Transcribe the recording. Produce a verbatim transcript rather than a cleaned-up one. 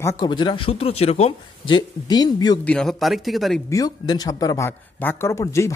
ভাগ করবো, যেটা সূত্র হচ্ছে এরকম যে দিন বিয়োগ দিন, অর্থাৎ তারিখ থেকে তারিখ বিয়োগ, দেন সাত দ্বারা ভাগ, ভাগ করার পর যেই